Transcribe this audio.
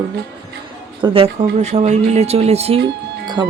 তো দেখো আমরা সবাই মিলে চলেছি। খাবার।